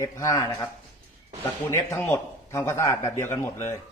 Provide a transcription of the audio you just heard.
F5 นะครับ ตระกูล F ทั้งหมดทำความสะอาดแบบเดียวกันหมดเลย